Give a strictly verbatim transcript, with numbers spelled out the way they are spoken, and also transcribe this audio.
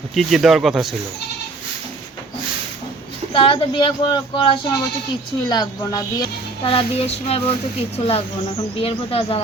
কি কি দেওয়ার কথা ছিল? তারা তো বিয়ে কর- করার সময় বলছে কিচ্ছুই লাগবো না। বিয়ে তারা বিয়ের সময় বলছে কিচ্ছু লাগবো না, এখন বিয়ের পর তারা।